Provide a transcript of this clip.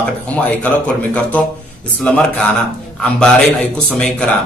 Xumo ay kala kulmi karto, islamarkaana cambaareyn ay ku samayn karaan.